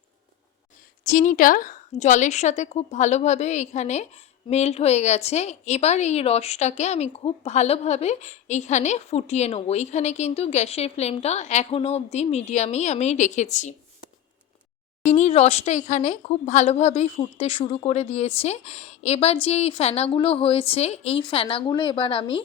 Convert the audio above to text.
চিনিটা জলের সাথে খুব ভালোভাবে এখানে মেল্ট হয়ে গেছে। এবার এই রসটাকে আমি খুব ভালোভাবে এইখানে ফুটিয়ে নেবো। এখানে কিন্তু গ্যাসের ফ্লেমটা এখনও অবধি মিডিয়ামেই আমি রেখেছি। চিনির রসটা এখানে খুব ভালোভাবেই ফুটতে শুরু করে দিয়েছে। এবার যে এই ফেনাগুলো হয়েছে, এই ফেনাগুলো এবার আমি